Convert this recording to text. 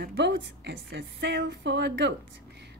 Boats as a sail for a goat.